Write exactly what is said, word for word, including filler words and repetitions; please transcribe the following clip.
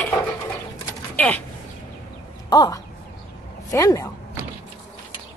Eh. Ah. Fan mail.